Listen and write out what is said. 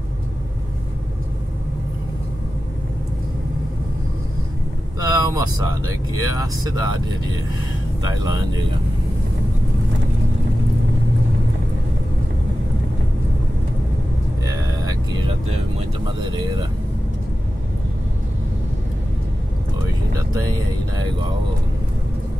Então, moçada, aqui é a cidade de Tailândia. É, aqui já teve muita madeireira. Hoje ainda tem aí, né? Igual.